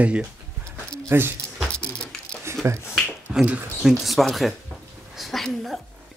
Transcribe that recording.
هي اجي انت صباح الخير. صباح النور.